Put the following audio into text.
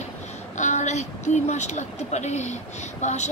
আর 1-2 মাস লাগতে পারে বাসা।